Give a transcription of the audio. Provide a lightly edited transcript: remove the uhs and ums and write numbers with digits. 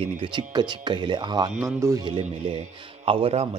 ಏನಿದೆ ಚಿಕ್ಕ ಚಿಕ್ಕ ಎಲೆ, ಆ 11 ಎಲೆ ಮೇಲೆ ಅವರ.